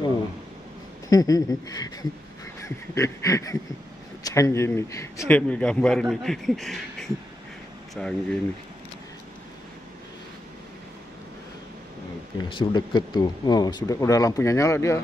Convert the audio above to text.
Oh. Canggih nih, saya ambil gambar nih. Canggih nih. Oke, sudah deket tuh. Oh, sudah, udah lampunya nyala dia.